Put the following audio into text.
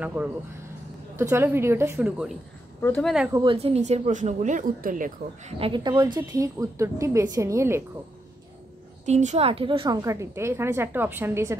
করব। তো চলো ভিডিওটা শুরু করি। প্রথমে দেখো বলছে নিচের প্রশ্নগুলির উত্তর লেখো। এক একটা বলছে ঠিক উত্তরটি বেছে নিয়ে লেখো। 318 সংখ্যাটিতে এখানে চারটে অপশান দিয়েছে।